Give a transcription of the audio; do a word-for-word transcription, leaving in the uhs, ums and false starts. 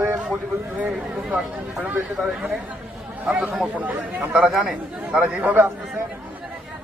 পরিবর্তিত হয়ে এই পর্যন্ত আসছে, ফেরত এসে তারা এখানে আত্মসমর্পণ করেছে, কারণ তারা জানে তারা যেইভাবে আসতেছে।